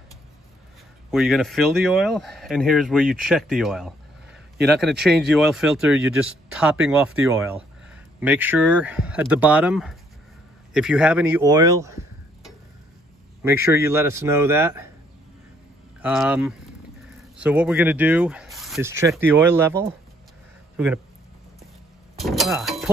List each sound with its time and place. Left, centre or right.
1.1 s speech: centre
13.4 s a man's voice: centre
16.0 s speech: centre
22.2 s a sound: centre